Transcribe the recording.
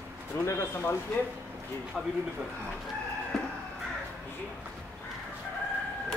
रूले का इस्तेमाल किए जी, अभी रूले का इस्तेमाल। ठीक है।